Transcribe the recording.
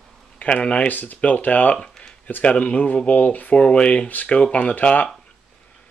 Kind of nice, it's built out. It's got a movable four-way scope on the top.